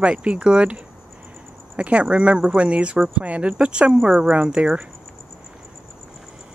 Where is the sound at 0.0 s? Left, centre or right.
Right.